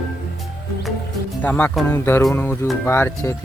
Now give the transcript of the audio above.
તમાકુનું ધરુણું હજુ વાર છે.